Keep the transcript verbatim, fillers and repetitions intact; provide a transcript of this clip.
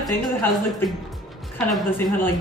Thing it has like the kind of the same kind of like.